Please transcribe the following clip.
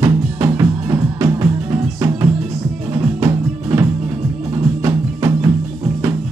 (no speech)